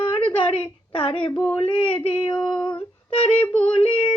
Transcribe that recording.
দ্বারে, তারে বলে দিও, তারে বলে।